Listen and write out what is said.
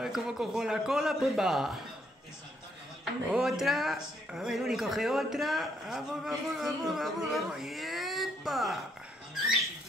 A ver cómo cojo la cola, ¡pumba! Otra. A ver, Uri coge otra. Vamos, vamos, vamos, vamos, vamos. ¡Epa!